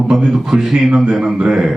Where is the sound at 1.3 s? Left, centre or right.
Centre.